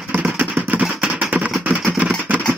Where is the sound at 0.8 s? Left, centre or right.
Centre.